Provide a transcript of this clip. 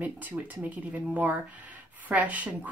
Mint to it to make it even more fresh and